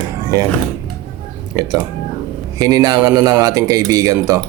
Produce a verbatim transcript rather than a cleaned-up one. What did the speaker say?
Ayan. Ito. Hininangan na ng ating kaibigan to.